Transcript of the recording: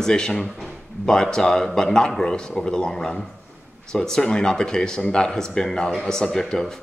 But not growth over the long run. So it's certainly not the case, and that has been a subject of